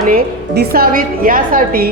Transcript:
दिसावीत यासाठी.